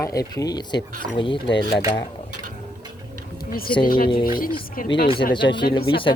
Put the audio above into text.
Et puis, c'est, vous voyez, là-dedans. Mais c'est déjà du fil ce qu'elle passe. Oui, C'est déjà fil. Oui, ça.